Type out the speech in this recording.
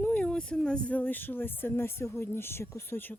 Ну і ось у нас залишилося на сьогодні ще кусочок.